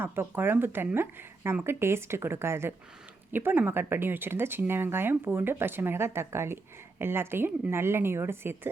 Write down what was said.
அப்போ குழம்பு தன்மை நமக்கு டேஸ்ட்டு கொடுக்காது. இப்போ நம்ம கட் பண்ணி வச்சுருந்த சின்ன வெங்காயம், பூண்டு, பச்சை மிளகாய், தக்காளி எல்லாத்தையும் நல்லெண்ணெயோடு சேர்த்து